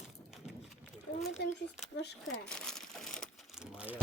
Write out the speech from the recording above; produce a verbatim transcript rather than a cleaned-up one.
Думаю, там щось важке. Моя.